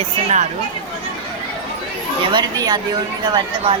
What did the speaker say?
చేస్తున్నారు. ఎవరిది ఆ దేవుడి మీద పడితే వాళ్ళు.